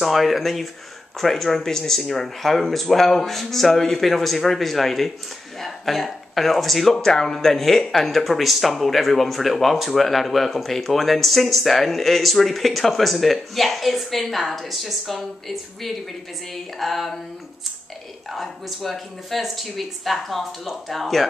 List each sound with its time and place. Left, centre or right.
0.0 s speech: centre
7.0 s speech: centre
18.3 s speech: centre